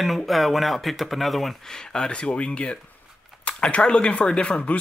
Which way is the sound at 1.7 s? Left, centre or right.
Centre.